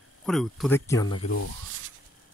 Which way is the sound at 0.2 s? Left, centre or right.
Centre.